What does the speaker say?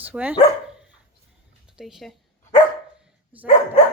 Tutaj się zajadają.